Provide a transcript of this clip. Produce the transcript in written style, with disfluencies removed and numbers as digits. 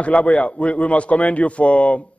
Laboya, we must commend you for